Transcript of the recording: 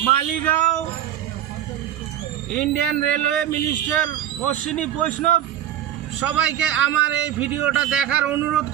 Maligaon Indian railway minister Ashwini Vaishnaw, সবাইকে আমার এই ভিডিওটা দেখার অনুরোধ।